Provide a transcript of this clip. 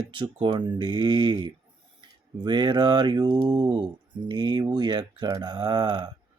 నేర్చుకోండి. Where are you? నీవు ఎక్కడా?